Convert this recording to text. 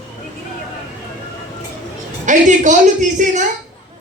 అయితే ఈ కాళ్ళు తీసేనా?